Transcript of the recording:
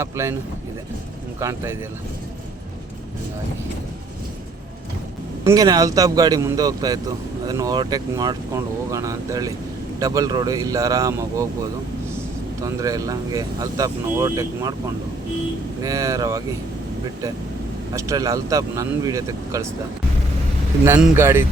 Up line ಇದೆ, ನಿಮ್ಗೆ ಕಾಣ್ತಾ ಇದೆಯಲ್ಲ. ಹಾಗಾಗಿ ಹಂಗೇನೆ ಅಲ್ತಾಫ್ ಗಾಡಿ ಮುಂದೆ ಹೋಗ್ತಾಯಿತ್ತು. ಅದನ್ನು ಓವರ್ಟೇಕ್ ಮಾಡ್ಕೊಂಡು ಹೋಗೋಣ ಅಂತೇಳಿ ಡಬಲ್ ರೋಡು ಇಲ್ಲಿ ಆರಾಮಾಗಿ ಹೋಗ್ಬೋದು, ತೊಂದರೆ ಇಲ್ಲ. ಹಾಗೆ ಅಲ್ತಾಫ್ನ ಓವರ್ಟೇಕ್ ಮಾಡಿಕೊಂಡು ನೇರವಾಗಿ ಬಿಟ್ಟೆ. ಅಷ್ಟರಲ್ಲಿ ಅಲ್ತಾಫ್ ನನ್ನ ವೀಡಿಯೋ ತೆಗೆದು ಕಳಿಸ್ದ. ನನ್ನ ಗಾಡಿ.